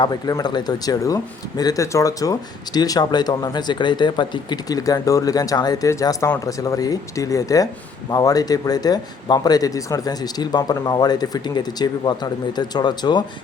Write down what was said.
50 కిలోమీటర్లు అయితే వచ్చాడు. మీరైతే చూడొచ్చు, స్టీల్ షాప్లో అయితే ఉన్నాం ఫ్రెండ్స్. ఇక్కడైతే ప్రతి కిటికీలు కానీ డోర్లు కానీ చాలా అయితే చేస్తూ ఉంటారు సిల్వర్ స్టీల్ అయితే. మా వాడైతే ఇప్పుడైతే బంపర్ అయితే తీసుకున్నాడు ఫ్రెండ్స్. ఈ స్టీల్ బంపర్ని మా వాడైతే ఫిట్టింగ్ అయితే చేపిపోతున్నాడు. మీరైతే చూడొచ్చు.